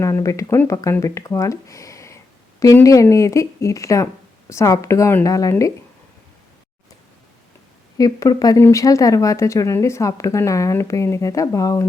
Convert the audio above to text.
నానబెట్టుకొని పక్కన పెట్టుకోవాలి. పిండి అనేది ఇట్లా సాఫ్ట్గా ఉండాలండి. ఇప్పుడు 10 నిమిషాల తర్వాత చూడండి, సాఫ్ట్గా నానిపోయింది కదా, బాగుంది.